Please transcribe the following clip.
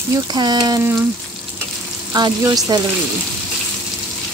You can add your celery.